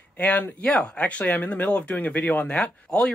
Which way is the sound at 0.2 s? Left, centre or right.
Left.